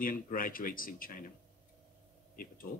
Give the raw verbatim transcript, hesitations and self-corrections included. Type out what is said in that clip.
Graduates in China, if at all?